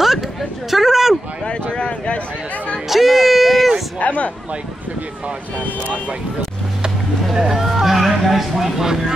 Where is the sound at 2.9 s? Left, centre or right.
Centre.